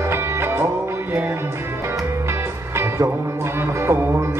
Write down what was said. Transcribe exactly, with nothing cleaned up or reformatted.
Oh yeah, I don't wanna fall.